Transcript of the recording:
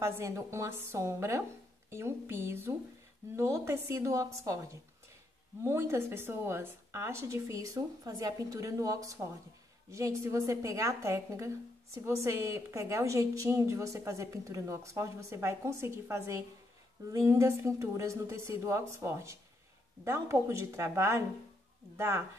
Fazendo uma sombra e um piso no tecido Oxford. Muitas pessoas acham difícil fazer a pintura no Oxford. Gente, se você pegar a técnica, se você pegar o jeitinho de você fazer pintura no Oxford, você vai conseguir fazer lindas pinturas no tecido Oxford. Dá um pouco de trabalho? Dá.